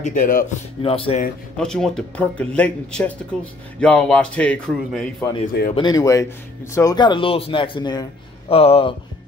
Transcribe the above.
Get that up. You know what I'm saying? Don't you want the percolating chesticles? Y'all watch Terry Crews, man. He funny as hell. But anyway, so we got a little snacks in there.